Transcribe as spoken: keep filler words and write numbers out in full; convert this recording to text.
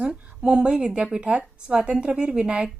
मुंबई विद्यापीठात स्वातंत्र्यवीर विनायक.